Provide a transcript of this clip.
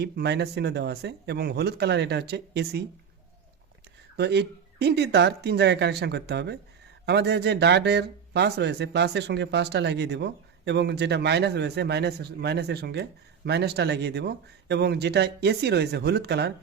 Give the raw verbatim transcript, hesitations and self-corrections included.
Minus চিহ্ন দেওয়া আছে এবং হলুদ কালার এটা হচ্ছে এসি। তো এই তিনটি তার তিন জায়গায় কানেকশান করতে হবে। আমাদের যে ডায়োডের প্লাস রয়েছে, প্লাসের সঙ্গে প্লাসটা লাগিয়ে দেব এবং যেটা মাইনাস রয়েছে মাইনাস মাইনাসের সঙ্গে মাইনাসটা লাগিয়ে দেব এবং যেটা এসি রয়েছে হলুদ কালার।